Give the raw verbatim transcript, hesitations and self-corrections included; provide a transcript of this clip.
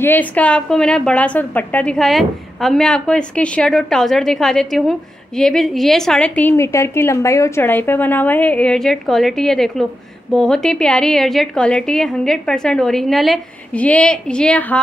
ये इसका आपको मैंने बड़ा सा दुपट्टा दिखाया है। अब मैं आपको इसकी शर्ट और ट्राउज़र दिखा देती हूँ। ये भी ये साढ़े तीन मीटर की लंबाई और चौड़ाई पे बना हुआ है। एयरजेट क्वालिटी है, देख लो, बहुत ही प्यारी एयरजेट क्वालिटी है, hundred percent original है। ये ये।